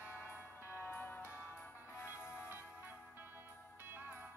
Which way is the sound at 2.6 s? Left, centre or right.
Right.